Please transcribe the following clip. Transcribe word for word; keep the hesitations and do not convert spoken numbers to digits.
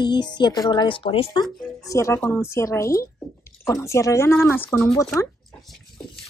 Y siete dólares por esta. Cierra con un cierre ahí. Con un cierre ya nada más, con un botón.